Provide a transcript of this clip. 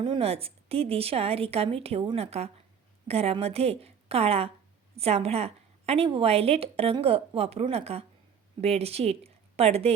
म्हणूनच ती दिशा रिकामी ठेवू नका. घरामध्ये काळा, जांभळा आणि वायलेट रंग वापरू नका. बेडशीट, पडदे.